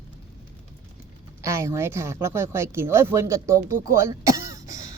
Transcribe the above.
อ้ายหอยทากแล้วค่อยๆกิน โอ้ยฝนก็ตกทุกคน